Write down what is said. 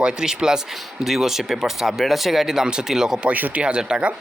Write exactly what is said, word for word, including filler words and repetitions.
পঁয়ত্রিশ প্লাস দুই বছর পেপার আপডেট আছে। গাড়িটির দাম হচ্ছে তিন লক্ষ পঁয়ষট্টি হাজার টাকা।